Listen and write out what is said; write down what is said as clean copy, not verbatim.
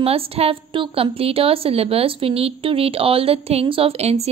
Must have to complete our syllabus. We need to read all the things of.